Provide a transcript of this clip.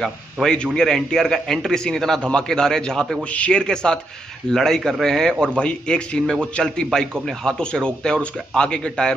वही जूनियर एनटीआर का entry scene इतना धमाकेदार है जहां पे वो शेर के साथ लड़ाई कर रहे हैं और वही एक सीन में वो चलती बाइक को अपने हाथों से रोकते हैं और उसके आगे के टायर।